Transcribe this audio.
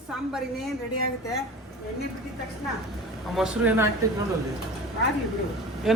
ಸಾಂಬಾರ್ ಇನ್ನೇನು ರೆಡಿ ಆಗುತ್ತೆ. ಎಣ್ಣೆ ಬಿಟ್ಟಿದ ತಕ್ಷಣ. ಆ ಮೊಸರು ಏನೋ ಆಗ್ತೈತೆ ನೋಡು ಅಲ್ಲಿ. ಆಗ್ಲಿ ಬಿಡು.